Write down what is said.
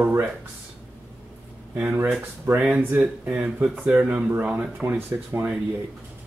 Rex. And Rex brands it and puts their number on it, 26188.